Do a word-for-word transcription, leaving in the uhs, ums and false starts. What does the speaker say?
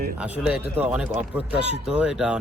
আসলে এটা তো অনেক অপ্রত্যাশিত, এটা।